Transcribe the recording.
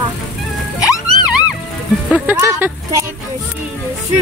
Rock, paper, scissors, shoot.